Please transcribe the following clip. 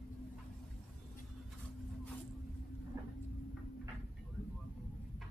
(no speech)